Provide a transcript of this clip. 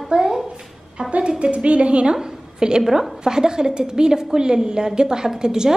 حطيت التتبيلة هنا في الإبرة، فحدخل التتبيلة في كل القطع حقت الدجاج.